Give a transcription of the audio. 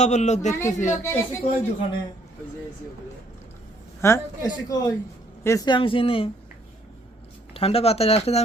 লোক দেখতেছি। এসি কই দোকানে? হ্যাঁ। এসি কই? এসি আমি চিনি। ঠান্ডা বাতাস আসলে।